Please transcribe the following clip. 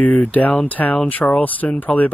To downtown Charleston, probably about